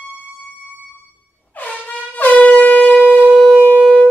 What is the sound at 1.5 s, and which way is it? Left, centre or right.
Air horn, left.